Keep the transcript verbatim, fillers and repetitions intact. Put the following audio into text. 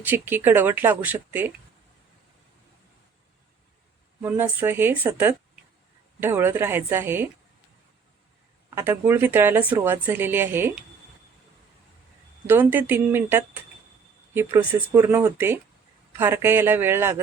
चिक्की कडवट लागू शकते, म्हणून असं हे सतत ढवळत राहायचं आहे. आता गूळ वितळायला सुरुवात झालेली आहे. दोन ते तीन मिनिटात ही प्रोसेस पूर्ण होते, फार काही याला वेळ लागत.